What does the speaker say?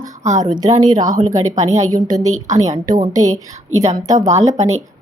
ఆ రుద్రాని రాహుల్ గడి పని అయ్యుంటుంది అని అంటూ ఉంటే ఇదంతా వాళ్ళ పని.